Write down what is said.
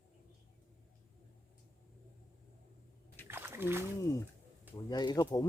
ตัวใหญ่ครับผม